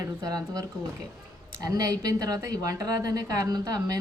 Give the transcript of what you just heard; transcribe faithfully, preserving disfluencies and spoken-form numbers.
అడుగుతారు, అంతవరకు ఓకే. అన్నీ అయిపోయిన తర్వాత ఈ వంట రాదనే కారణంతో అమ్మాయిని.